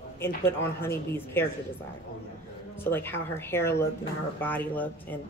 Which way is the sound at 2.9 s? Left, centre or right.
Centre.